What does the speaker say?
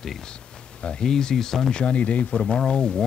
A hazy, sunshiny day for tomorrow.